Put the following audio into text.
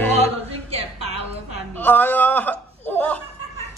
我頭先夾爆佢塊面。哎呀，哇！